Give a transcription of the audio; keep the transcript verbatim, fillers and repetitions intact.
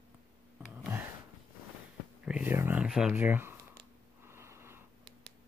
Three zero nine five zero.